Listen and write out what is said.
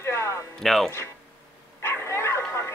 No.